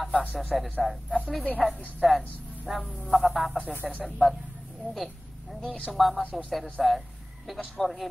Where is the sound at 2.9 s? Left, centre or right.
Centre.